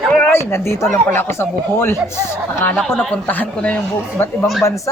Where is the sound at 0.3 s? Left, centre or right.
Left.